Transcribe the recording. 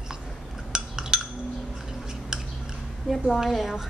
เรียบร้อยแล้วค่ะ